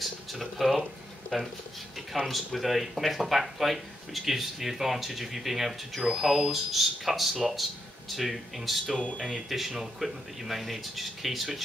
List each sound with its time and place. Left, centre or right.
0.0 s speech: centre